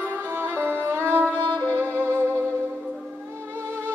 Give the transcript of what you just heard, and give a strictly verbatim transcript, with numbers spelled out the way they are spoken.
(no speech)